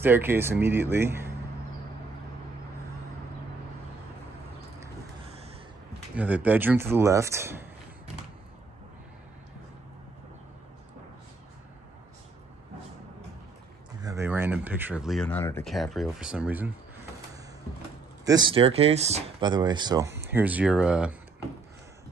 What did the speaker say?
Staircase immediately. You have a bedroom to the left. You have a random picture of Leonardo DiCaprio for some reason. This staircase, by the way, so here's your